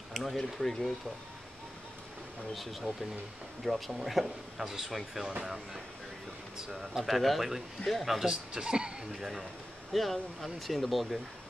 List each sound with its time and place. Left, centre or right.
0.1 s speech: centre
2.5 s speech: centre
6.7 s speech: centre
7.0 s speech: centre
8.3 s a man's voice: centre
9.1 s speech: centre